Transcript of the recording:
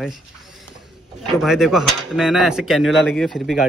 तो भाई देखो हाथ में है ना ऐसे कैन्युला लगी हुई, फिर भी गाड़ी।